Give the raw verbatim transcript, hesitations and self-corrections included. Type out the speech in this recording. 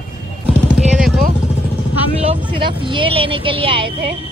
ये देखो, हम लोग सिर्फ ये लेने के लिए आए थे।